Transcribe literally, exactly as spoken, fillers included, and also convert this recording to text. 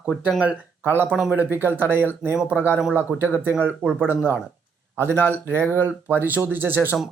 കുറ്റങ്ങൾ കള്ളപ്പണം വെളുപ്പിക്കൽ തടയൽ നിയമപ്രകാരമുള്ള കുറ്റകൃത്യങ്ങൾ ഉൾപ്പെടുന്നതാണ്. അതിനാൽ രേഖകൾ പരിശോധിച്ച ശേഷം.